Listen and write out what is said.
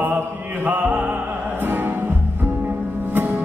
Behind.